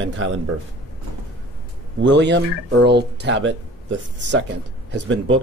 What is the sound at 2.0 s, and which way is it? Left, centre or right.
Speech, right.